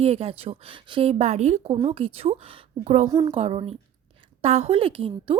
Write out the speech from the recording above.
গেছো, সেই বাড়ির কোনো কিছু গ্রহণ করনি, তাহলে কিন্তু।